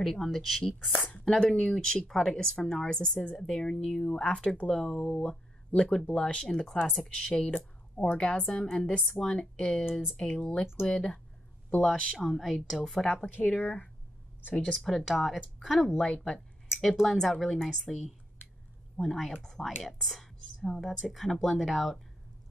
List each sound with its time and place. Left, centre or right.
0.0 s speech: centre
0.9 s a woman's voice: left
1.3 s speech: centre
12.2 s speech: centre
12.8 s speech: centre
13.2 s speech: left
14.5 s speech: centre
16.0 s speech: centre
16.7 s speech: centre